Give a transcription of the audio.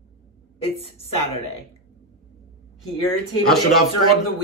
It's Saturday. He irritated I should have called.